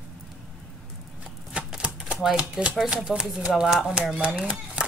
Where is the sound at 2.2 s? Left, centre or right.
Centre.